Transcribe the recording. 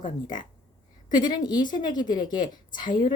갑니다. 그들은 이 새내기들에게 자유를